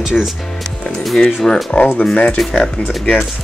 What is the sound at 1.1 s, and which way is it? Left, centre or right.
Speech, centre.